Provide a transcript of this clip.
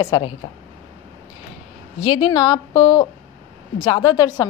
कैसा रहेगा। ये दिन आप ज़्यादातर समय।